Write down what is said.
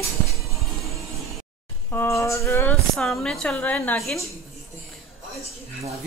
और सामने चल रहा है नागिन।